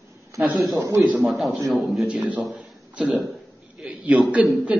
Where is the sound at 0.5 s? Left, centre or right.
Centre.